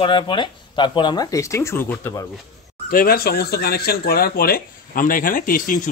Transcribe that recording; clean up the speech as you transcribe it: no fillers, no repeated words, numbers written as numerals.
করার পরে তারপর আমরা টেস্টিং শুরু করতে পারবো। তো এবার সমস্ত কানেকশন করার পরে আমরা এখানে টেস্টিং শুরু।